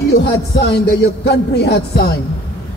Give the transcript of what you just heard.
You had signed, that your country had signed.